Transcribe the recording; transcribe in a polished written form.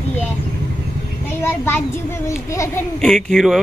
है, कई बार बाजू पे मिलती है। एक हीरो है।